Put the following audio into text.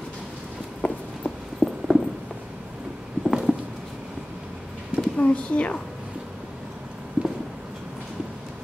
มือเขียว